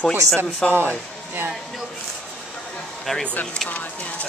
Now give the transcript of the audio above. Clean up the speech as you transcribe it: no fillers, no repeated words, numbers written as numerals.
0.75. Yeah. Very weak. 0.75, yeah.